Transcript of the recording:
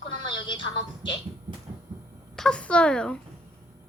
그러면 여기 담아볼게. 탔어요.